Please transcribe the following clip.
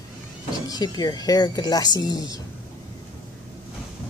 Keep your hair glossy.